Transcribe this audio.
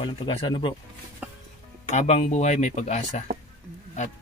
Walang pag-asa, no bro? Habang buhay may pag-asa. At